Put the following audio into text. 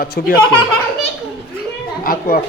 ছবি আঁকো, আঁকো।